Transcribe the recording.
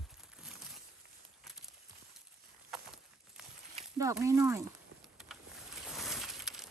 ดอกน้อยๆ